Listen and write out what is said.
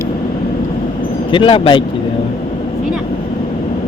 કેટલા બાકી છે હવે? સીના.